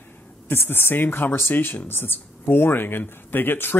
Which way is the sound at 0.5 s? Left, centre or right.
Left.